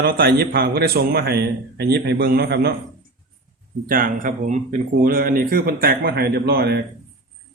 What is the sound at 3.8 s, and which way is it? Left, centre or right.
Speech, right.